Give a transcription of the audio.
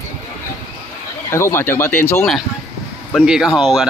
Cái khúc mà Trần Ba Tiên xuống nè, bên kia có hồ rồi.